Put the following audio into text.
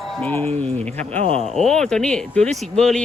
นี่นะครับโอ้ตัวนี้ Jurassic World.